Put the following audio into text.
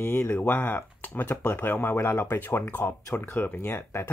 หรือว่ามันจะเปิดเผยออกมาเวลาเราไปชนขอบชน curb อย่างเงี้ยแต่ถ้า